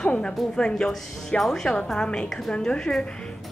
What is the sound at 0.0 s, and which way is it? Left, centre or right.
A woman's voice, centre.